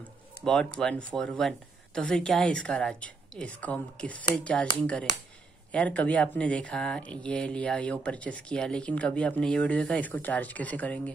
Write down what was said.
Bot 141। तो फिर क्या है इसका राज, इसको हम किससे चार्जिंग करें? यार कभी आपने देखा ये लिया, ये परचेस किया, लेकिन कभी आपने ये वीडियो देखा इसको चार्ज कैसे करेंगे?